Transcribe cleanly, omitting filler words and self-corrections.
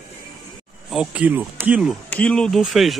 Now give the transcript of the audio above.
Olha o quilo, quilo, quilo do feijão.